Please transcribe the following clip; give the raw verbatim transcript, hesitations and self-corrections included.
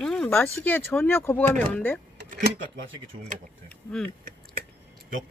음, 마시기에 전혀 거부감이 없는데요? 그러니까 마시기 좋은 것 같아. 음.